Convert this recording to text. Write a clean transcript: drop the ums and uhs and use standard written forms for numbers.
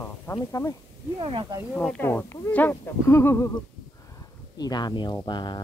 寒い寒い。もこちゃん。ひらめおば。